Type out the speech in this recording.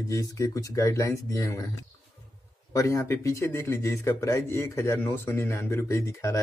इसके कुछ गाइडलाइंस दिए हुए हैं। और यहाँ पे पीछे देख लीजिए, इसका प्राइस 1999 रुपये दिखा रहा है।